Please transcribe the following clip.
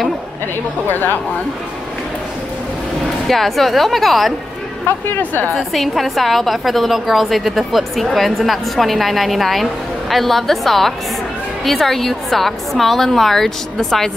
And able to wear that one. Yeah, so, oh my God. How cute is that? It's the same kind of style, but for the little girls, they did the flip sequins, and that's $29.99. I love the socks. These are youth socks, small and large. The sizes.